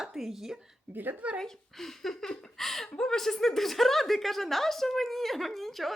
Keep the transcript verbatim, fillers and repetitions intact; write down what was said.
Її біля дверей. Вова щось не дуже радий, каже, нащо мені? Мені нічого.